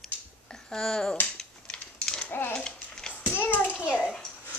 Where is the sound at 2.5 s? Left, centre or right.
Centre.